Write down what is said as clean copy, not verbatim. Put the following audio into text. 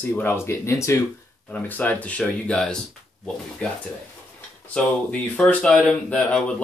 See what I was getting into, but I'm excited to show you guys what we've got today. So the first item that I would